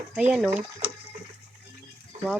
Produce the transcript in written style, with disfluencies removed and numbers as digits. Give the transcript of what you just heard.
Ayan oh. Wow.